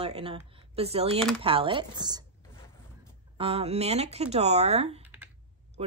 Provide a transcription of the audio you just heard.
In a bazillion palettes. Manakadar. What